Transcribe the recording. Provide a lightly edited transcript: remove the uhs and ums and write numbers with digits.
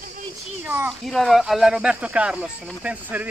Vicino. Tiro alla Roberto Carlos, non penso servire.